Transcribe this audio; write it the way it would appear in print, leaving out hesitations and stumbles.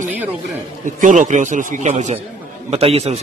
नहीं रोक रहे हैं। क्यों रोक रहे हो सर, उसकी क्या वजह है, बताइए सर।